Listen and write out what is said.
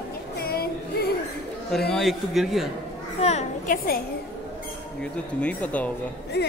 अरे हाँ, एक तो गिर गया। हाँ, कैसे? ये तो तुम्हें ही पता होगा।